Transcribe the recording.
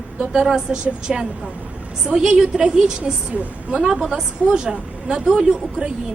До Тараса Шевченка. Своєю трагічністю вона була схожа на долю України.